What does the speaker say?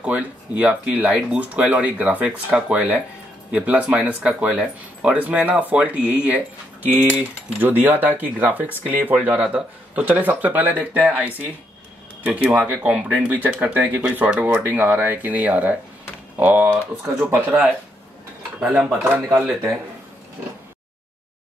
Coil, ये आपकी light boost coil और ये ग्राफिक्स का कॉइल है, ये प्लस माइनस का कॉइल है। और इसमें ना फॉल्ट यही है कि जो दिया था कि ग्राफिक्स के लिए फॉल्ट जा रहा था। तो चलिए सबसे पहले देखते हैं आईसी, क्योंकि वहाँ के कंपोनेंट भी चेक करते हैं कि कोई शॉर्टिंग वॉर्टिंग आ रहा है कि नहीं आ रहा है। और उसका जो पतरा है, पहले हम पतरा निकाल लेते हैं।